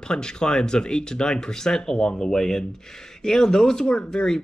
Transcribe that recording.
Punch climbs of 8 to 9% along the way, and yeah, those weren't very